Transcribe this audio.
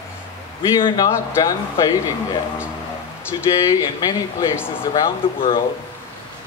We are not done fighting yet. Today, in many places around the world,